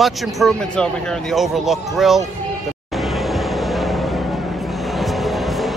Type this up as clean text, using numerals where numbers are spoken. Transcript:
Much improvements over here in the Overlook Grill.